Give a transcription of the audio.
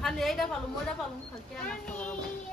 খালি এইটা পালুম ওইটা পালুম, খালি।